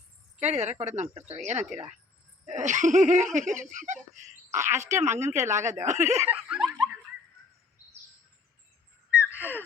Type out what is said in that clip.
ಕೇಳಿದರೆ ಕೊಡೋದು ನಮ್ಮ ಕರ್ತವ್ಯ. ಏನಂತೀರಾ? ಅಷ್ಟೇ ಮಂಗನ ಕೈಲಿ ಆಗೋದು.